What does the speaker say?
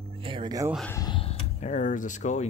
There we go. There's the skull.